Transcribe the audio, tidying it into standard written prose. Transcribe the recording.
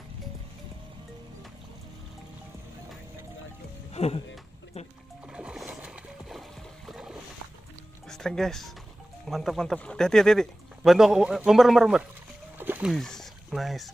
Strike guys. Mantap, mantap. Hati-hati, hati-hati. Bantu aku, lumbar, lumbar, lumbar. Wih, nice.